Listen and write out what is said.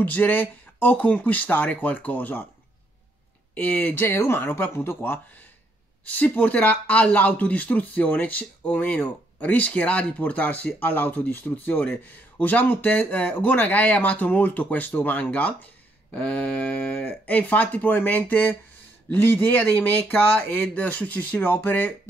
O conquistare qualcosa. E genere umano, per appunto qua, si porterà all'autodistruzione, o meno rischierà di portarsi all'autodistruzione. Go Nagai ha amato molto questo manga, e infatti probabilmente l'idea dei mecha ed successive opere.